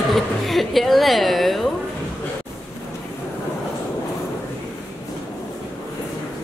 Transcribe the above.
Hello.